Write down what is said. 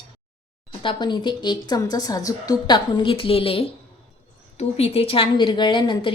आता आपण इथे 1 चमचा साजूक तूप टाकून घेतलेले आहे. तूप इथे छान विरघळल्यानंतर.